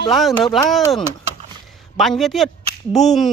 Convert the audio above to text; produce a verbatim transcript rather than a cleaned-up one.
ឡើងងើបឡើងបាញ់វាទៀតប៊ូង។